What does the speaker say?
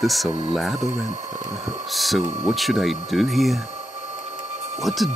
This a labyrinth? So what should I do here? What to